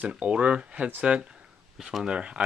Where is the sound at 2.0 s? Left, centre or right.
Right.